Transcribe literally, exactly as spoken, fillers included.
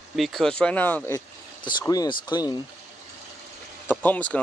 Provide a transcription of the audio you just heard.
Because right now it, the screen is clean. The pump is gonna